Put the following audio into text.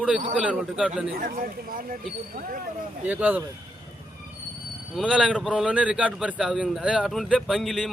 కూడా ఎత్తుకోలేరు వాళ్ళు రికార్డులు అనేది. ఏ క్లాస్ మునగాల వెంకటపురంలోనే రికార్డు పరిస్థితి ఆగింది. అదే అటువంటిదే పంగిలి.